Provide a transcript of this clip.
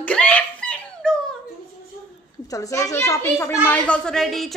Gryffindor. চলো চলো চলো, shopping shopping, মা is also ready.